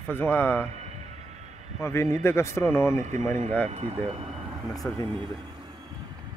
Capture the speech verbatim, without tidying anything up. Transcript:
Fazer uma, uma avenida gastronômica em Maringá aqui nessa avenida.